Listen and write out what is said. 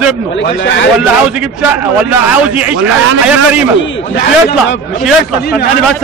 ابنه، ولا عاوز يجيب شقه، ولا عاوز يعيش حياة كريمة. مش يطلع، مش يطلع. استناني بس.